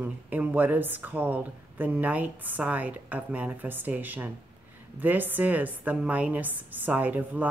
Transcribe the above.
In what is called the night side of manifestation. This is the minus side of love.